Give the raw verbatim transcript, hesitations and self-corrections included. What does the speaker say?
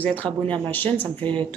Vous êtes abonné à ma chaîne, ça me fait